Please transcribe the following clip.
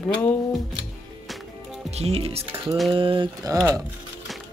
Bro. He is cooked up.